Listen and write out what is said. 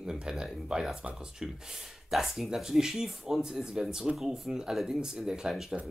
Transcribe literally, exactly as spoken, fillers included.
Penner im Weihnachtsmannkostüm. Das ging natürlich schief und sie werden zurückgerufen, allerdings in der kleinen Stadt.